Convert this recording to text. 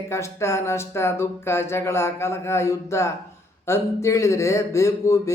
ಕಷ್ಟ, ನಷ್ಟ, ದುಃಖ, ಜಗಳ, ಕಲಹ, ಯುದ್ಧ ಅಂತೇಳಿದರೆ ಬೇಕು.